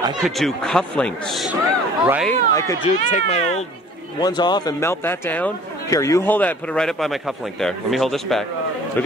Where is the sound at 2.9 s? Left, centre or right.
Left.